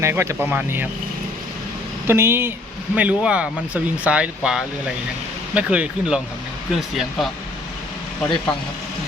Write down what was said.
ในก็จะประมาณนี้ครับ ตัวนี้ไม่รู้ว่ามันสวิงซ้ายหรือขวาหรืออะไรนะไม่เคยขึ้นลองครับเครื่องเสียงก็ พอได้ฟังครับ